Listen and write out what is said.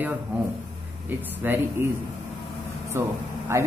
Your home. It's very easy. So I